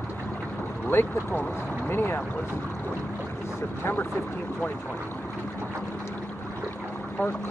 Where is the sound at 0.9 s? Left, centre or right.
Left.